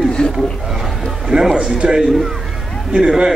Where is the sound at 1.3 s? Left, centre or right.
Centre.